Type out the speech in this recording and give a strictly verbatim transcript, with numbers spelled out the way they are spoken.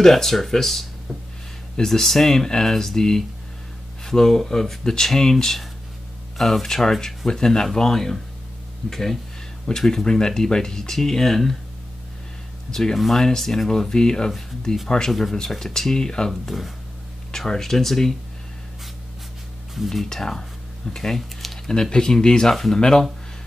That surface is the same as the flow of the change of charge within that volume, okay, which we can bring that d by dt in, and so we get minus the integral of v of the partial derivative with respect to t of the charge density d tau, okay, and then picking these out from the middle.